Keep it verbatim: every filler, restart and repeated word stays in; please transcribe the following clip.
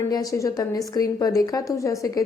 માંડ્યા છે. જો તમને સ્ક્રીન પર દેખાતું જ હશે કે.